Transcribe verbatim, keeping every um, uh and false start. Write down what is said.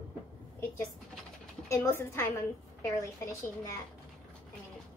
It just, and most of the time I'm barely finishing that. I mean,